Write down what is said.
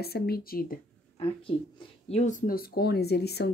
Essa medida aqui. E os meus cones, eles são